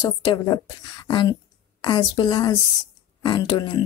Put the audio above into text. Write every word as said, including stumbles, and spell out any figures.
Of develop and as well as antonyms.